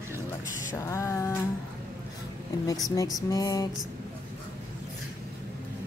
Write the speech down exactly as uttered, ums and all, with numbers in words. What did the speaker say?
Lang siya. I-mix, mix, mix.